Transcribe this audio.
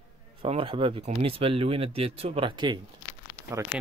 فمرحبا بكم. بالنسبة للوينات ديال الثوب راه كاين.